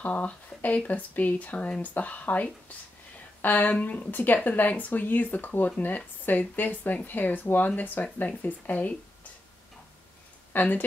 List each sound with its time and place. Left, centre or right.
0.0 s speech: left
10.5 s speech: left